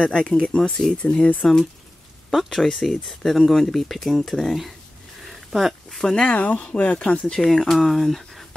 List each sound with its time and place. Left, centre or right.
0.0 s speech: centre
0.9 s speech: left
2.3 s speech: centre
5.2 s a sound: centre
5.9 s speech: centre
6.2 s speech: left
7.3 s speech: centre